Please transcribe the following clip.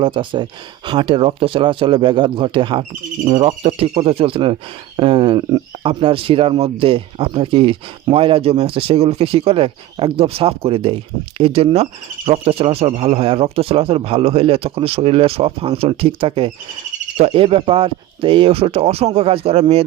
আছে, হার্টের রক্ত চলাচলে ব্যাঘাত ঘটে, হার্ট রক্ত ঠিক মতো চলছে না, আপনার শিরার মধ্যে আপনার কি ময়লা জমে আছে, সেগুলোকে কী করে একদম সাফ করে দেয়। এর জন্য রক্ত চলাচল ভালো হয়। আর রক্ত চলাচল ভালো হলে তখন শরীরের সব ফাংশন ঠিক থাকে। তো এ ব্যাপার, তো এই ওষুধটা অসংখ্য কাজ করে মেয়ে।